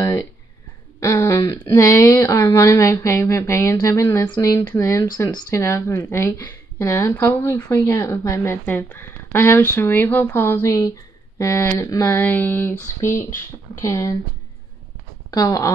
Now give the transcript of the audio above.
But they are one of my favorite bands. I've been listening to them since 2008, and I'd probably freak out if I met them. I have cerebral palsy, and my speech can go.